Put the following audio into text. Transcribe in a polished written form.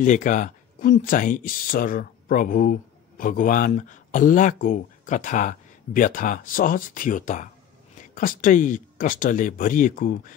अहिलेका कुन चाहिँ ईश्वर, प्रभु, भगवान, अल्लाहको कथा व्यथा सहज थियो त? कष्टै कष्टले भरिएको।